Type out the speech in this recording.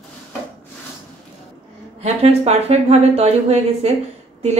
হ্যাঁ ফ্রেন্ডস, পারফেক্টভাবে তৈরি হয়ে গেছে। তিলের।